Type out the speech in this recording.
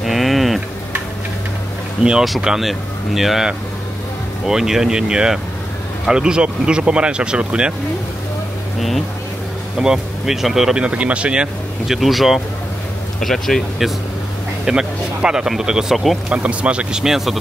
Nie oszukany. Nie. O nie, nie, nie. Ale dużo, dużo pomarańcza w środku, nie? No bo widzisz, on to robi na takiej maszynie, gdzie dużo rzeczy jest, jednak wpada tam do tego soku. Pan tam smaży jakieś mięso do